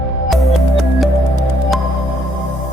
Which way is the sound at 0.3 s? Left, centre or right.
Centre.